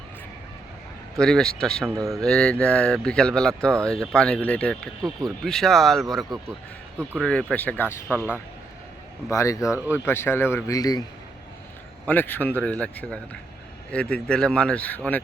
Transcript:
পরিবেশটা সুন্দর। এই বিকালবেলা তো এই যে পানিগুলো, এটা একটা কুকুর, বিশাল বড় কুকুর। কুকুরের এই পাশে গাছপালা, বাড়িঘর, ওই পাশে হলে আবার বিল্ডিং। অনেক সুন্দর লাগছে জায়গাটা। এই দিক দিলে মানুষ অনেক।